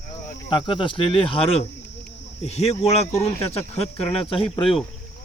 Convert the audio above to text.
टाकत असलेले हारं हे गोळा करून त्याचा खत करण्याचाही प्रयोग.